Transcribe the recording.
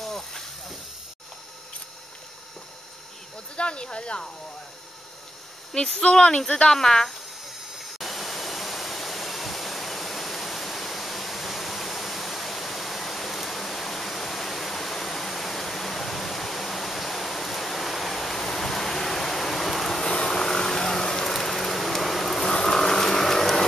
我知道你很老。你输了，你知道吗？